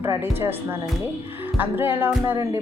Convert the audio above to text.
Ready చేస్తున్నానండి. అందరూ ఎలా ఉన్నారండి?